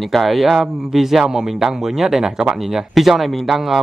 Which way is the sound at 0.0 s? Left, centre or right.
Centre.